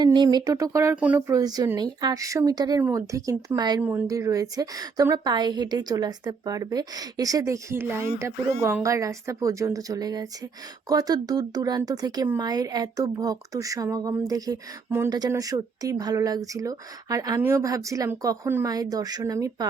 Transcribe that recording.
নেমে টোটো করার কোনো প্রয়োজন নেই, 800 মিটারের মধ্যে কিন্তু মায়ের মন্দির রয়েছে, তোমরা পায়ে হেঁটেই চলে আসতে পারবে। এসে দেখি লাইনটা পুরো গঙ্গার রাস্তা পর্যন্ত চলে গেছে। কত দূর দূরান্ত থেকে মায়ের এত ভক্ত সমাগম দেখে মনটা যেন সত্যিই ভালো লাগছিল। আর আমিও ভাবছিলাম কখন মায়ের দর্শন আমি পাব।